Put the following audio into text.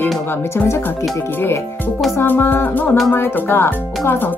いうのがめちゃめちゃ画期的で、お子様の名前とかお母さん。